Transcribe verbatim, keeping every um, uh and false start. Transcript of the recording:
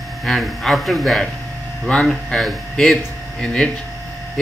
And after that one has faith in it.